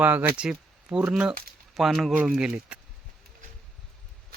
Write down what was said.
बागाचे पूर्ण पानं गळून गेलेत.